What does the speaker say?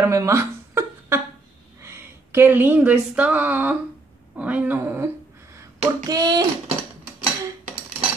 Más. Qué lindo está. Ay, no. ¿Por qué?